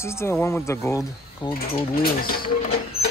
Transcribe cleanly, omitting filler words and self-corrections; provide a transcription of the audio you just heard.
This is the one with the gold wheels.